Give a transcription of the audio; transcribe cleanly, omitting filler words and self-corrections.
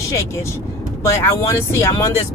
Shakish, but I want to see. I'm on this